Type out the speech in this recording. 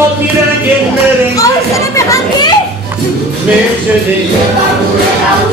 Merengue, merengue. Oh, c'est le merengue. Mais je l'ai.